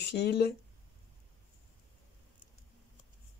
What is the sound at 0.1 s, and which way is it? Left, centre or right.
Speech, left.